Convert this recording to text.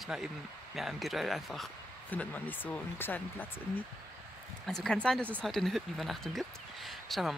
Eben, ja, im Geröll einfach findet man nicht so einen gescheiten Platz irgendwie. Also kann sein, dass es heute eine Hüttenübernachtung gibt. Schauen wir mal.